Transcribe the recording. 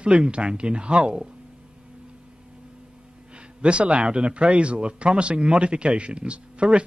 Flume tank in Hull. This allowed an appraisal of promising modifications for